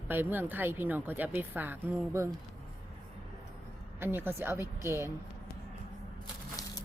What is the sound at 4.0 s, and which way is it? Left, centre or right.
A woman's voice, centre.